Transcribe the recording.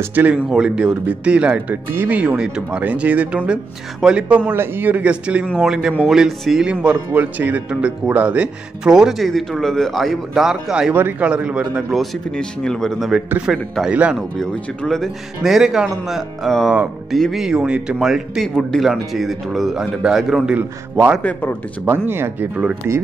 Guest living ഹാളിന്റെ ഒരു ഭിത്തിയിലായിട്ട് TV യൂണിറ്റും arrange ചെയ്തിട്ടുണ്ട്. വലിപ്പമുള്ള ഈ ഒരു ഗസ്റ്റ് ലിവിംഗ് ഹാളിന്റെ മുകളിൽ സീലിംഗ് വർക്കുകൾ ചെയ്തിട്ടുണ്ട്. കൂടാതെ ഫ്ലോർ ചെയ്തിട്ടുള്ളത് ഡാർക്ക് ഐവറി കളറിൽ വരുന്ന ഗ്ലോസി ഫിനിഷിങ്ങിൽ വരുന്ന വെട്രിഫൈഡ് ടൈലാണ് ഉപയോഗിച്ചിട്ടുള്ളത്. നേരെ കാണുന്ന TV unit multi വുഡിലാണ് ചെയ്തിട്ടുള്ളത്. അതിന്റെ ബാക്ക്ഗ്രൗണ്ടിൽ വാൾപേപ്പർ ഒട്ടിച്ച് ഭംഗിയാക്കിയിട്ടുള്ള ഒരു TV.